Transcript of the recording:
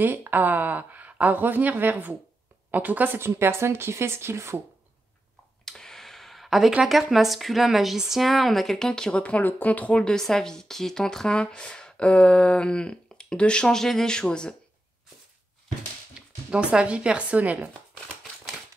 À revenir vers vous. En tout cas, c'est une personne qui fait ce qu'il faut. Avec la carte masculin magicien, on a quelqu'un qui reprend le contrôle de sa vie, qui est en train de changer des choses dans sa vie personnelle.